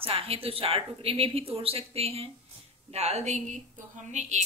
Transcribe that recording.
चाहें तो 4 टुकड़े में भी तोड़ सकते हैं, डाल देंगे। तो हमने एक